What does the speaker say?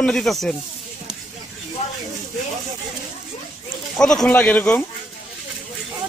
দিতেছেন? কতক্ষণ লাগে এরকম?